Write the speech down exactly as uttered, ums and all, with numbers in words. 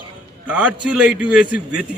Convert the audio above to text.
Torch light వేసి వెతికి.